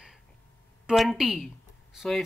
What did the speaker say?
20. So if